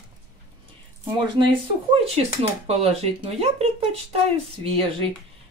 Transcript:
Можно и сухой чеснок положить, но я предпочитаю свежий.